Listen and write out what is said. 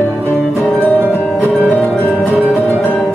(no speech)